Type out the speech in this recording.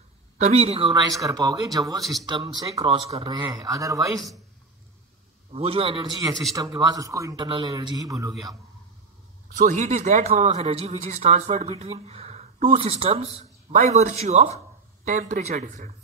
तभी रिकॉग्नाइज कर पाओगे जब वो सिस्टम से क्रॉस कर रहे हैं, अदरवाइज वो जो एनर्जी है सिस्टम के पास उसको इंटरनल एनर्जी ही बोलोगे आप। So heat is that form of energy which is transferred between two systems by virtue of temperature difference.